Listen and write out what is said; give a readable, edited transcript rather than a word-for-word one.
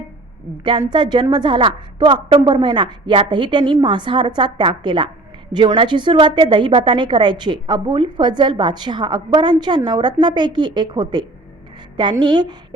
त्यांचा जन्म झाला तो ऑक्टोबर महिना, यातही त्यांनी मांसाहाराचा त्याग केला. जेवणाची सुरुवात ते दही भाताने करायचे. अबुल फजल बादशहा अकबरांच्या नवरत्नापैकी एक होते. त्यांनी.